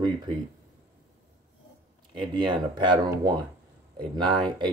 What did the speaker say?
Repeat. Indiana, pattern 1, a 9-8.